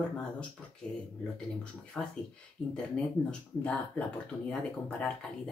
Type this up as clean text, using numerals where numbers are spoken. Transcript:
Informados porque lo tenemos muy fácil. Internet nos da la oportunidad de comparar calidad.